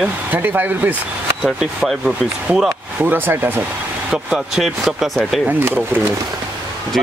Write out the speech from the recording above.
35 rupees. 35 rupees पूरा पूरा set है सर। कप का 6 कप का सेट है क्रॉकरी में जी।